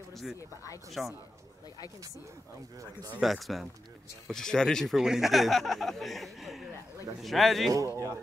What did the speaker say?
Sean. Like I can see it. Facts, man. What's your strategy for winning the game? Strategy?